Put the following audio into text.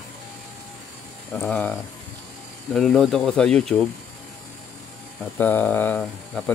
Nanonood ako sa YouTube at